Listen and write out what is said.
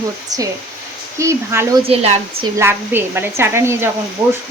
হচ্ছে, কি ভালো যে লাগছে, লাগবে মানে চাটা নিয়ে যখন বসবো।